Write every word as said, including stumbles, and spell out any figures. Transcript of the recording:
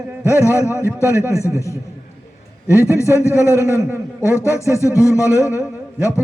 derhal iptal etmesidir. Eğitim sendikalarının ortak sesi duyulmalı, yapılan